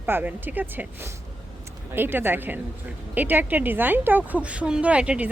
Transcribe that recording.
পাবেন, ঠিক আছে? এইটা দেখেন, এটা একটা ডিজাইনটাও খুব সুন্দর একটা ডিজাইন।